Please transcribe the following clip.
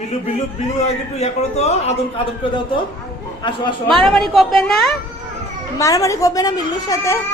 বিলু বিলু বিলু, আগে একটু ইয়া করো তো, আদর আদর করে দাও তো। আসো আসো। মারামারি করবে না, মারামারি করবে না বিল্লুর সাথে।